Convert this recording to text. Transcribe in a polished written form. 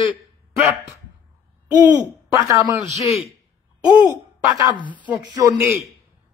Pèp, ou pa ka manje, ou pa ka fonksyone.